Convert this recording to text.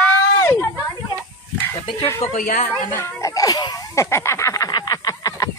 Picture ko, kuya. Ana.